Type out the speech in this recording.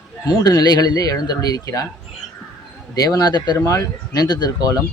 மூன்று நிலைகளிலே எழுந்தருளியிருக்கிறார். தேவநாத பெருமாள் நின்ற திருக்கோலம்.